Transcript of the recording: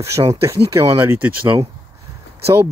Pierwszą technikę analityczną, co